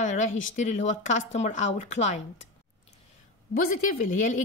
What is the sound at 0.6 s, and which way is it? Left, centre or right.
Speech, left.